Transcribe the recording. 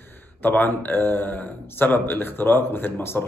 طبعا سبب الاختراق مثل ما صرح.